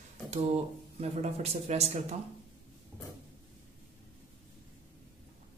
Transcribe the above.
तो मैं फटाफट से प्रेस करता हूँ।